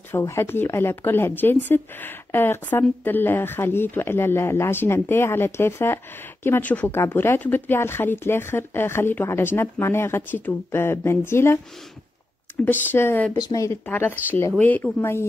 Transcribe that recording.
تفوحت لي والا بكلها تجانست. قسمت الخليط والا العجينة نتاعي على ثلاثة كما تشوفوا كعبورات، وبالطبيعه الخليط الآخر خليته على جنب، معناها غطيته بمنديله باش ما يتعرضش للهواء وما.